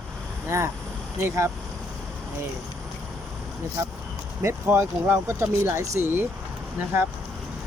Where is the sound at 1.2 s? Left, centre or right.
Right.